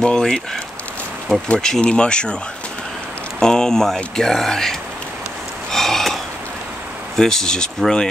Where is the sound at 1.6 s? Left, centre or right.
Centre.